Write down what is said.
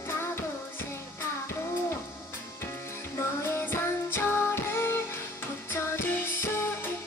싫다고 싫다고 너의 상처를 고쳐줄 수.